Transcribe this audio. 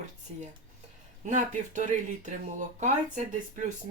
Порція. На 1,5 літри молока, і це десь плюс.